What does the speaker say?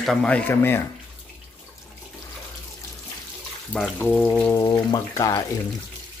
Kamay kami ah. Bago magkain.